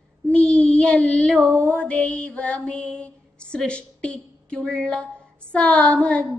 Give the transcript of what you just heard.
നീയല്ലോ ദൈവമേ സൃഷ്ടിക്കുള്ള സാമഗ്രി.